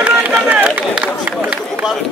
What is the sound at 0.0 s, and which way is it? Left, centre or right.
Run, right.